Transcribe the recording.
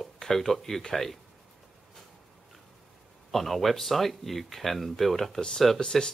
.co.uk. On our website you can build up a services